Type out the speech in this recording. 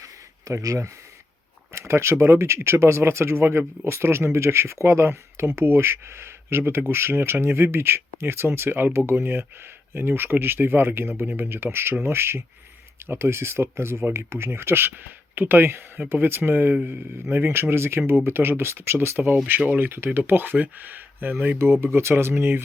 Także tak trzeba robić i trzeba zwracać uwagę, ostrożnym być, jak się wkłada tą półoś, żeby tego uszczelniacza nie wybić niechcący albo go nie uszkodzić tej wargi, no bo nie będzie tam szczelności, a to jest istotne z uwagi później. Chociaż tutaj powiedzmy największym ryzykiem byłoby to, że przedostawałoby się olej tutaj do pochwy, no i byłoby go coraz mniej.